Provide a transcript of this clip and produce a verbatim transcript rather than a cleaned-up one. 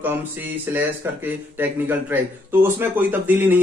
Com C slash करके technical track, तो उसमें कोई तब्दीली नहीं।